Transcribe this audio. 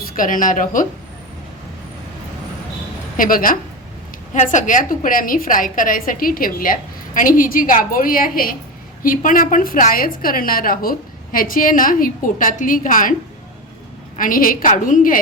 करणार आहोत. हे बघा, ह्या सगळ्या तुकड्या मी फ्राय करायसाठी ठेवल्यात आणि ही जी गाबोळी आहे ही पण आपण फ्रायच करणार आहोत. ह्याची आहे ना ही पोटातली घाण आणि हे काढून घ्यायचं.